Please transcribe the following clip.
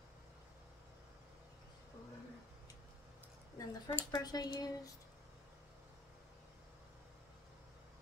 Then the first brush I used.